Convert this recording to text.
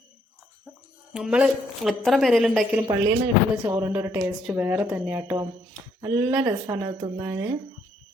നമ്മൾ എത്ര പേരിലുണ്ടാക്കിയാലും പള്ളിയിൽ നിന്ന് കിട്ടുന്ന ചോറിന്റെ ഒരു ടേസ്റ്റ് വേറെ തന്നെയാണ് കേട്ടോ. നല്ല രസമാണ് അത് തിന്നാൻ.